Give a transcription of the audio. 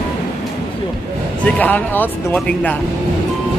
Si Kahangouts dumating na.